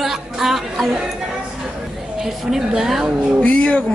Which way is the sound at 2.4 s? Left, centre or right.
Centre.